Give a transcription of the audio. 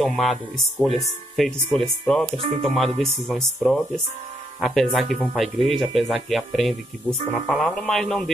Tomado escolhas, feito escolhas próprias, têm tomado decisões próprias, apesar que vão para a igreja, apesar que aprendem, que buscam na palavra, mas não.